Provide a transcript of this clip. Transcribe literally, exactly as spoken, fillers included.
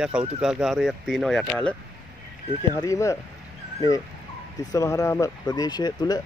කෞතුකාගාරයක් තියෙනවා යටාල. ඒකේ හරීම මේ තිස්සමහාරාම ප්‍රදේශය තුල.